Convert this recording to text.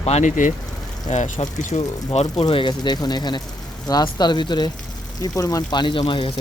পানিতে সব কিছু ভরপুর হয়ে গেছে। দেখুন এখানে রাস্তার ভিতরে কি পরিমাণ পানি জমা হয়ে গেছে।